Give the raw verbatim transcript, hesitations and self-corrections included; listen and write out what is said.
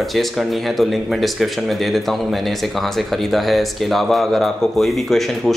Purchase करनी है तो लिंक मैं डिस्क्रिप्शन में दे देता हूँ, मैंने इसे कहाँ से ख़रीदा है। इसके अलावा अगर आपको कोई भी क्वेश्चन पूछ।